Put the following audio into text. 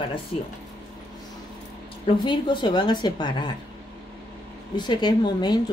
Separación. Los Virgos se van a separar. Dice que es momento.